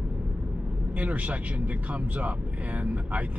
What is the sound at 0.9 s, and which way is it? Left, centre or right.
Speech, right.